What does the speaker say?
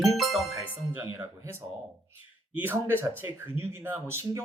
기능성 발성장애라고 해서 이 성대 자체 근육이나 뭐 신경